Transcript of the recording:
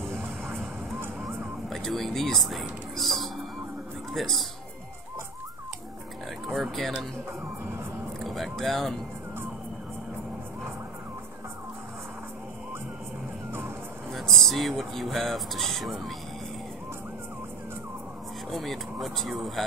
By doing these things. Like this. Kinetic orb cannon. Go back down. Let's see what you have to show me. Show me what you have.